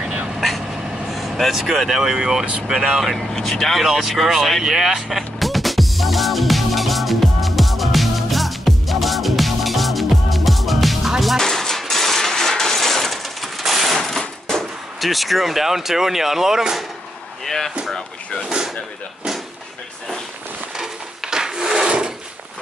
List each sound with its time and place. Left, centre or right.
0.0 s vehicle: right
1.1 s speech: centre
3.0 s speech: centre
3.3 s speech: centre
3.8 s vehicle: centre
11.3 s coin: centre
17.5 s chop: centre
20.7 s wood: centre